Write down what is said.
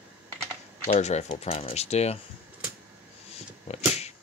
Large rifle primers do, which